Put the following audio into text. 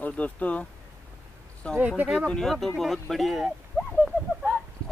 और दोस्तों, सांपों की दुनिया तो बहुत बड़ी है।